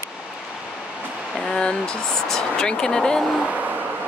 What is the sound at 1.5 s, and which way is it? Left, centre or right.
Speech, centre.